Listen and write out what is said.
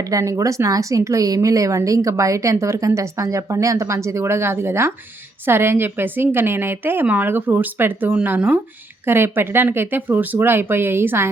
పెట్టడానికి కూడా స్నాక్స్ ఇంట్లో ఏమీ లేవండి. ఇంకా బయట ఎంతవరకు అని తెస్తాను చెప్పండి, అంత మంచిది కూడా కాదు కదా. సరే అని చెప్పేసి ఇంకా నేనైతే మామూలుగా ఫ్రూట్స్ పెడుతూ ఉన్నాను. ఇంకా రేపు పెట్టడానికైతే ఫ్రూట్స్ కూడా అయిపోయాయి.